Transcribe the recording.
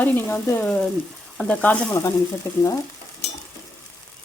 மாதிரி நீங்கள் வந்து அந்த காஞ்ச மிளகா நீங்கள் சேர்த்துக்குங்க.